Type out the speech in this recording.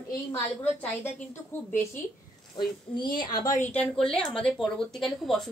এই মালগুলোর চাহিদা কিন্তু খুব বেশি, ওই নিয়ে আবার রিটার্ন করলে আমাদের পরবর্তীকালে খুব অসুবিধা।